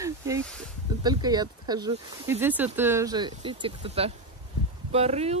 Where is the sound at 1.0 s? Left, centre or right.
Centre.